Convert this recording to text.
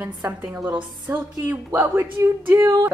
Something a little silky, what would you do?